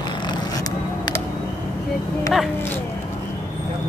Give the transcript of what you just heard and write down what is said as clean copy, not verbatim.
เจ๊